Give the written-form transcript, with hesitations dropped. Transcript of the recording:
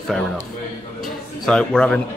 Fair enough. So we're having